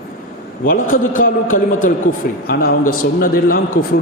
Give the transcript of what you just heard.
வலக்கது காலு கலிமத்தல் குஃப்ரி, ஆனால் அவங்க சொன்னதெல்லாம் குஃப்ரு.